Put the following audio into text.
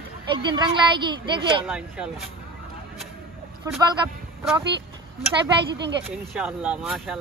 एक दिन रंग लाएगी। देखिए इंशाअल्लाह। फुटबॉल का ट्रॉफी मुसाइब भाई जीतेंगे इंशाअल्लाह, माशाअल्लाह।